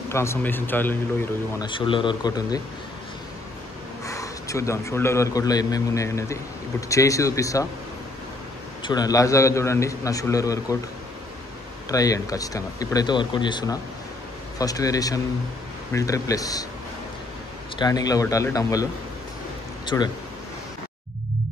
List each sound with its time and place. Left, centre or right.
0.1 s a man's voice: centre
4.0 s a man's voice: centre
8.8 s a man's voice: centre
11.9 s a man's voice: centre
17.7 s a man's voice: centre
19.9 s a man's voice: centre